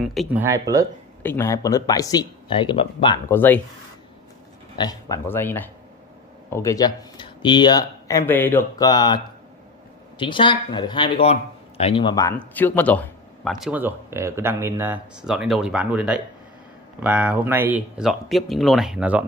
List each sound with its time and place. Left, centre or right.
0.0 s speech: centre
1.2 s speech: centre
4.7 s speech: centre